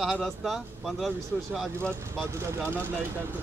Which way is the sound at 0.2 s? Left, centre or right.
Centre.